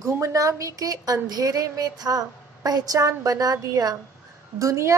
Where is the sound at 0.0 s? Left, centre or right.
Right.